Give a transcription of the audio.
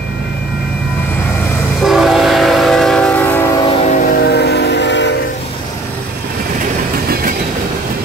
(no speech)